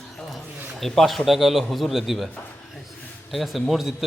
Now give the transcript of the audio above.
এই 500 টাকা হলো হুজুরে দিবে, ঠিক আছে? মসজিদ তো।